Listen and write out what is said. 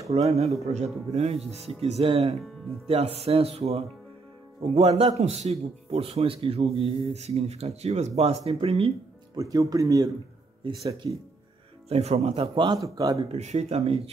Particular, né, do Projeto Grande, se quiser ter acesso a ou guardar consigo porções que julgue significativas, basta imprimir, porque o primeiro, esse aqui, está em formato A4, cabe perfeitamente.